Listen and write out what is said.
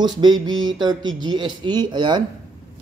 Baby 30 GSE, ayan.